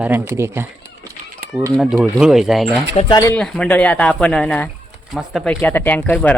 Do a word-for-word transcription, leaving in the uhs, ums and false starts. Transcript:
कारण की देखा पूर्ण धूळ धूळ होई जायला. तर चालेल मंडळी, आता आपण आहे ना मस्तपैकी आता टँकर भरा.